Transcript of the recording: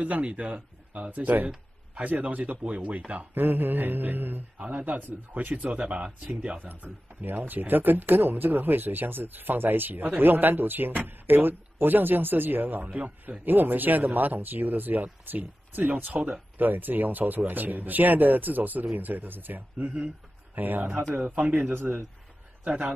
让你的这些排泄的东西都不会有味道。对。好，那到此回去之后再把它清掉，这样子。了解，这跟我们这个废水箱是放在一起的，不用单独清。哎，我这样设计很好呢。不用，对，因为我们现在的马桶几乎都是要自己用抽的。对，自己用抽出来清。现在的自走式露营车也都是这样。嗯哼，哎呀，它这个方便就是在它。